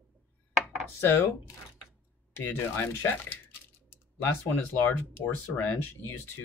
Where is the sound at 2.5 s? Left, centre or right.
Left.